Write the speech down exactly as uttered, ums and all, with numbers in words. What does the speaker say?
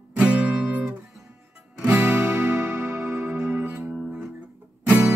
(no speech)